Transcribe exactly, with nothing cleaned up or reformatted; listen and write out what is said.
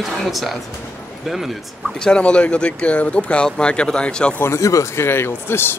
Of iemand staat. Ben benieuwd. Ik zei dan wel leuk dat ik uh, werd opgehaald, maar ik heb uiteindelijk zelf gewoon een Uber geregeld. Dus.